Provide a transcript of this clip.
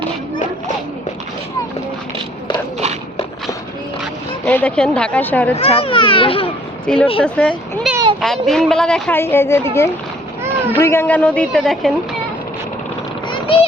এই দেখেন ঢাকা শহরের ছাদ চিল উঠতেছে। আর দিন বেলা দেখাই, এই যে এদিকে বুড়িগঙ্গা নদীতে দেখেন।